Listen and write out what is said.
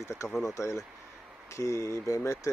את הכוונות האלה. כי באמת.